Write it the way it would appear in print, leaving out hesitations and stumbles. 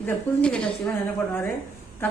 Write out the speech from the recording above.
இதை புரிஞ்சுக்கிட்ட சிவன் என்ன பண்ணுவார்?